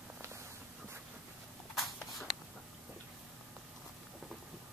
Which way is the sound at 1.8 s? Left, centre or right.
Centre.